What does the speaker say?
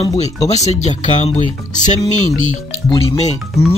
Oba Ssejjakambwe, Semmindi, Bulime.